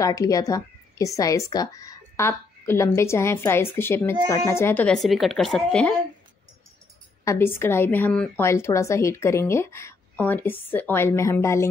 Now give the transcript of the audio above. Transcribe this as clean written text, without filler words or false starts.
काट लिया था इस साइज़ का। आप लंबे चाहें फ्राइज़ के शेप में काटना चाहें तो वैसे भी कट कर सकते हैं। अब इस कढ़ाई में हम ऑयल थोड़ा सा हीट करेंगे और इस ऑयल में हम डालेंगे।